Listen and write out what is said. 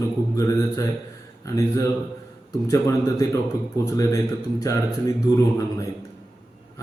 खूप गरजेचं आहे आणि जर तुमच्यापर्यंत ते टॉपिक पोचले नाही तर तुमच्या अडचणी दूर होणार नाहीत.